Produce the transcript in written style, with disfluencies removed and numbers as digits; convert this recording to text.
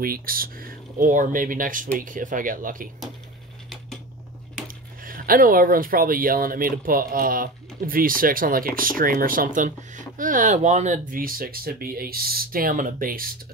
Weeks, or maybe next week if I get lucky. I know everyone's probably yelling at me to put V6 on like extreme or something. I wanted V6 to be a stamina-based